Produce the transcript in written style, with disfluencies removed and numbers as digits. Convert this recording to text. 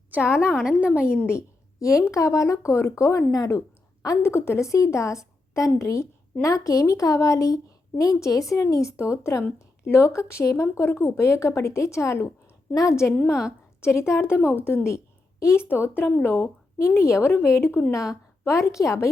చాలా ఆనందమయ్యింది. ఏం కావాలో కోరుకో అన్నాడు. అందుకు తులసీదాస్, తండ్రి, నాకేమి కావాలి? నేను చేసిన నీ స్తోత్రం లోకక్షేమం కొరకు ఉపయోగపడితే చాలు. నా జన్మ చరితార్థమవుతుంది. ఈ స్తోత్రంలో నిన్ను ఎవరు వేడుకున్నా వారికి అభయం.